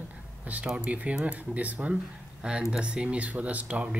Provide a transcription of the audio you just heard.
Stop DPMF, this one, and the same is for the stop.